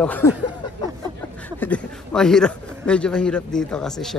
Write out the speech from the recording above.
Hindi, mahirap, medyo mahirap dito kasi.